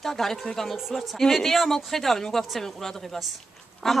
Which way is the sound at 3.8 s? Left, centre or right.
Centre.